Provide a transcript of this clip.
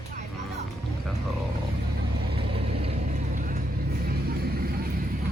Ka ho.